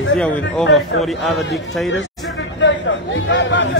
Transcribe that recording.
He's here with over 40 other dictators.